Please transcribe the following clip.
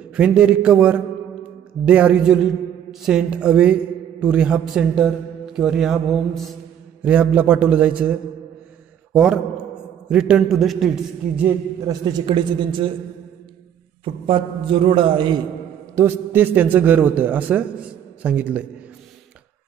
When they recover, they are usually sent away to rehab center किंवा rehab homes, रिहाबला पाठवलं जायचं, or return to the streets, की जे रस्त्याच्या कडेचे त्यांचं फुटपाथ जो रोड आहे तोच तेच त्यांचं घर होतं असं सांगितलं आहे.